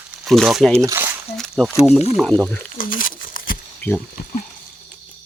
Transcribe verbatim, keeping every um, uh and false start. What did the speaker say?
คุณดอกใหญ่มัน ดอกจูมมันงามดอกนะ พี่น้อง